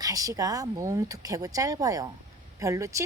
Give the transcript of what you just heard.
가시가 뭉툭하고 짧아요. 별로.